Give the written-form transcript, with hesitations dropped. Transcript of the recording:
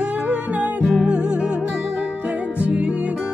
그날 그땐 지금.